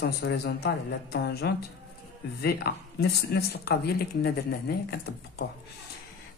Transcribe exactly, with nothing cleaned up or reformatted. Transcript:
Horizontale على tangente V A، نفس نفس القضية اللي كنا درنا هنايا كنطبقوها.